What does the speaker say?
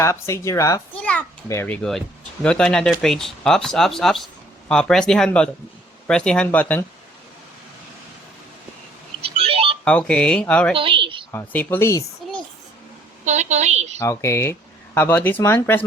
Say giraffe. Giraffe. Very good. Go to another page. Ups, ups, ups. Press the hand button. Press the hand button. Okay, all right. Police. Say police. Police. Police. Okay. How about this one? Press.